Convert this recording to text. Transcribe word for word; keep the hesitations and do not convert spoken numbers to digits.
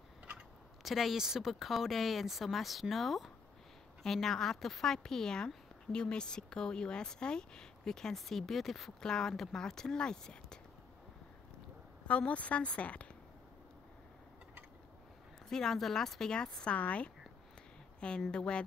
Today is super cold day and so much snow. And now after five P M, New Mexico, U S A, we can see beautiful cloud on the mountain like that. Almost sunset. This on the Las Vegas side, and the weather.